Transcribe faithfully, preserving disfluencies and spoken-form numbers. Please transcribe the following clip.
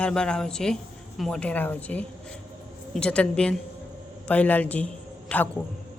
ત્યારબાદ આવે છે મોઢેરા આવે છે જતનબેન ભાઈલાલજી ઠાકોર.